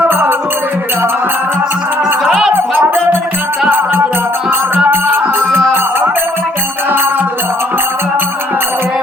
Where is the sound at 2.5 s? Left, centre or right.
Right.